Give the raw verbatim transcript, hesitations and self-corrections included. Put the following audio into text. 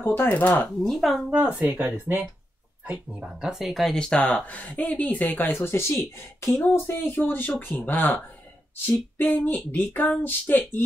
答えはにばんが正解ですね。はい、にばんが正解でした。A、B 正解、そして C、機能性表示食品は、疾病に罹患してい